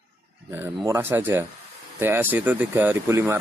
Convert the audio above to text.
Nah, murah saja. TS itu 3.500.